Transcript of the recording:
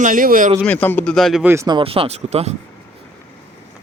Наліво, я розумію, там буде далі виїзд на Варшавську, так?